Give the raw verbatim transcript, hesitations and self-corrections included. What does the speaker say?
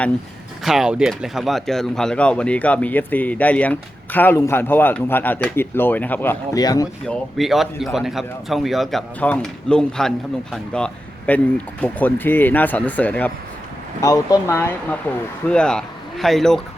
ข่าวเด็ดเลยครับว่าเจอลุงพันธ์แล้วก็วันนี้ก็มี FC ได้เลี้ยงข้าวลุงพันธ์เพราะว่าลุงพันธ์อาจจะอิดโรยนะครับก็เลี้ยง วีออสอีกคนนะครับ ช่องวีออสกับช่องลุงพันธ์ครับลุงพันธ์ก็เป็นบุคคลที่น่าสรรเสริญนะครับ เอาต้นไม้มาปลูกเพื่อให้โลก